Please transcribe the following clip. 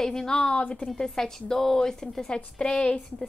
36,9, 37,2, 37,3,